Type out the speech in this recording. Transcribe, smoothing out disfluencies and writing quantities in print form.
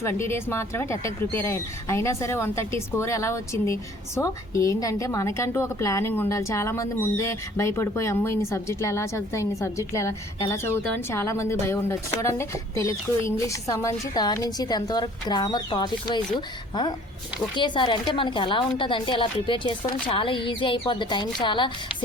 20 days మాత్రమే టెట్కి prepare అయ్యాను. అయినా సరే 130 స్కోర్ ఎలా వచ్చింది? సో ఏంటంటే మనకంటూ ఒక ప్లానింగ్ ఉండాలి. చాలామంది ముందే భయపడిపోయి అమ్మో ఇన్ని సబ్జెక్టులు ఎలా చదువుతా, ఇన్ని సబ్జెక్టులు ఎలా చదువుతామని చాలామంది భయం ఉండొచ్చు. చూడండి, తెలుగు ఇంగ్లీష్ సంబంధించి థర్డ్ నుంచి 10th వరకు grammar topic wise ఒకేసారి అంటే మనకి ఎలా ఉంటుంది అంటే ఎలా ప్రిపేర్ చేసుకోవడం చాలా ఈజీ అయిపోద్ది, టైం చాలా.